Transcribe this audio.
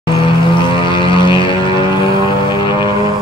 (no speech)